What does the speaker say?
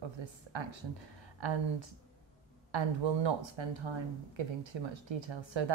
of this action, and will not spend time giving too much detail. So.